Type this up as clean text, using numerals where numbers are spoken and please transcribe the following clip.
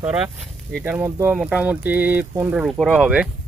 এটার মধ্যে মোটামুটি 15-র উপরে হবে।